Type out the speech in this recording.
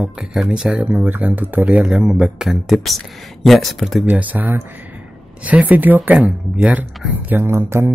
Oke, kali ini saya akan memberikan tutorial ya, membagikan tips. Ya, seperti biasa saya videokan biar yang nonton.